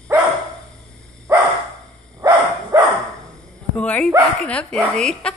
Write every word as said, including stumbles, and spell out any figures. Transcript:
Why are you backing up, Izzy?